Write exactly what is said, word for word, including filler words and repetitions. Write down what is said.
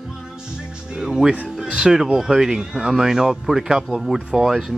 With suitable heating. I mean, I've put a couple of wood fires in.